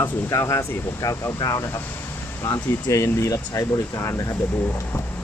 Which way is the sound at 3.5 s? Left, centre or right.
Left.